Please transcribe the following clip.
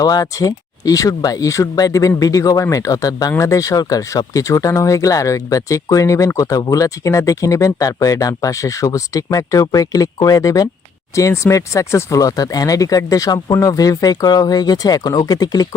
আছে। Issued by দিবেন BD government, অর্থাৎ বাংলাদেশ সরকার। সব কিছু ওঠানো হয়ে গেলে আরও একবার চেক করে নেবেন, কোথাও ভুল আছে কিনা দেখে নেবেন। তারপরে ডান পাশের সবুজ টিক মার্কটার উপরে ক্লিক করে দেবেন। Change made successful, অর্থাৎ এনআইডি কার্ড দিয়ে সম্পূর্ণ ভেরিফাই করা হয়ে গেছে। এখন ওকেতে ক্লিক।